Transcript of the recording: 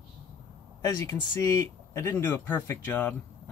As you can see, I didn't do a perfect job.